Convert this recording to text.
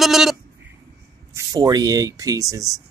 48 pieces.